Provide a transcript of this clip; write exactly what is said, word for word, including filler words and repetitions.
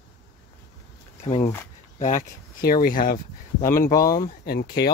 Coming back here we have lemon balm and kale.